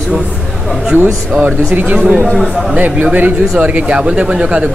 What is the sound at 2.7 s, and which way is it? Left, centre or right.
Speech, right.